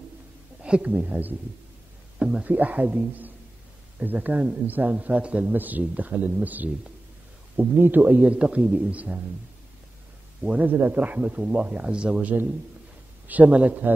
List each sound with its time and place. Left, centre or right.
0.7 s a man's voice: right
2.1 s speech: centre
2.5 s a man's voice: right
5.5 s a man's voice: right
10.4 s a man's voice: right